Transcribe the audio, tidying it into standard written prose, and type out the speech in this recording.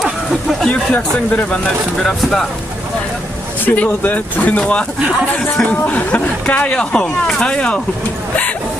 PUP 학생들을 만날 준비를 합시다. Do you know that? Do you know what? 가영, 가영.